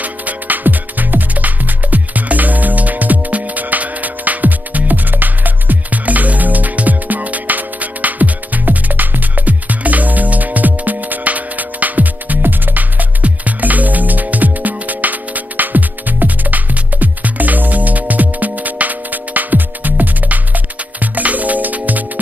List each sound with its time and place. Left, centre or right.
0.0 s music: right